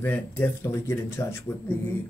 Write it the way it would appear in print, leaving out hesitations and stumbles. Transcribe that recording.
Event, definitely get in touch with the